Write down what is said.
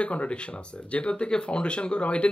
Contradiction আছে, যেটা থেকে ফাউন্ডেশন করা হয় এটা।